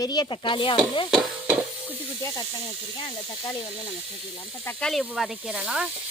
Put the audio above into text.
பெரிய தக்காளியாக வந்து குட்டி குட்டியாக கட் பண்ணி வச்சுருக்கேன். அந்த தக்காளி வந்து நம்ம சேர்த்திடலாம். இப்போ தக்காளி வதக்கிடலாம்.